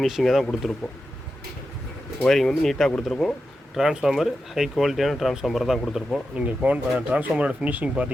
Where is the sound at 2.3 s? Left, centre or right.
Centre.